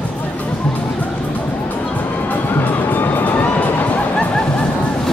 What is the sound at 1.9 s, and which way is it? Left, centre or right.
Music, left.